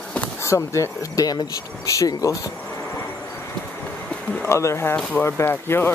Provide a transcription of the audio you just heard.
Some damaged shingles. The other half of our backyard.